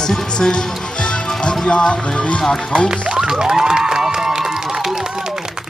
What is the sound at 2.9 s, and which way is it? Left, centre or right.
Music, centre.